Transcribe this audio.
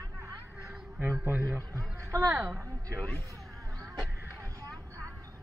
Ayun po sila. Hello. Jody.